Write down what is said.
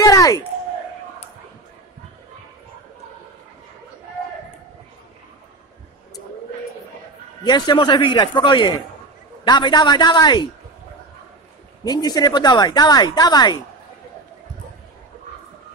Zabieraj! Jeszcze może wygrać, spokojnie. Dawaj, dawaj, dawaj! Nigdy się nie poddawaj, dawaj, dawaj!